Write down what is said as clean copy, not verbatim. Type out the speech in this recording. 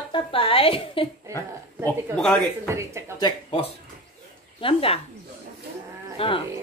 Tapai. Oh, buka lagi. Sendiri cakap. Cek, bos. Ngam kah?